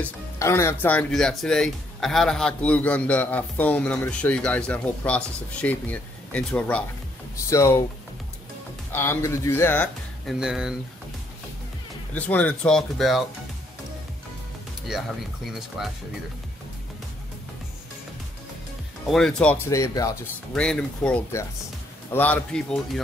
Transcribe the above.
I don't have time to do that today. I had a hot glue gun to foam, and I'm going to show you guys that whole process of shaping it into a rock. So I'm going to do that, and then I just wanted to talk about, yeah, I haven't even cleaned this glass yet either. I wanted to talk today about just random coral deaths. A lot of people,